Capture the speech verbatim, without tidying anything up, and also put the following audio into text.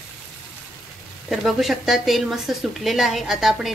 तर बघू शकता तेल मस्त सुटलेलं आहे. आता आपण.